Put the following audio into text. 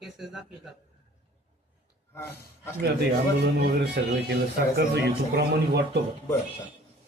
Cases दाखल करा. तुम्ही आता हे आंदोलन वगैरे सगळं केलं, सरकारचा हेतू प्रामाणिक वाटतो का? बरं, चालेल.